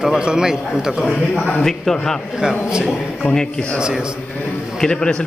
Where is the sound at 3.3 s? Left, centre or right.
Centre.